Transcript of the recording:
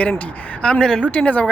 Guarantee. আপনারা লুটে নিয়ে যাবো।